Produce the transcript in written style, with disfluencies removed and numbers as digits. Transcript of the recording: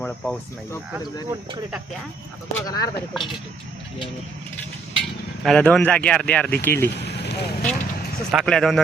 पाऊस नाही. अजून दोन खडे टाकते हा. आता दोघांना अर्धारी करून देते. आता दोन जागी अर्धी अर्धी केली, टाकल्या दोन.